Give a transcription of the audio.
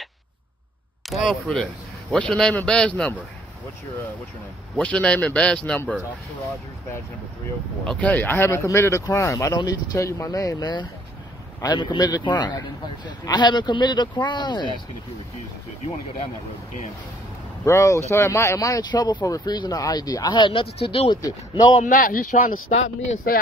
For that. What's your name and badge number? What's your name? What's your name and badge number? It's Officer Rogers, badge number 304. Okay, I haven't committed a crime. I don't need to tell you my name, man. I haven't committed a crime. I haven't committed a crime. I'm just asking if you're refusing to. If you want to go down that road, you can. Bro, so am I in trouble for refusing the ID? I had nothing to do with it. No, I'm not. He's trying to stop me and say